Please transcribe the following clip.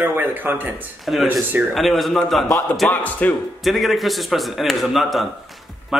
Throw away the contents, which is cereal. Anyways, I'm not done. I bought the box too. Didn't get a Christmas present. Anyways, I'm not done. My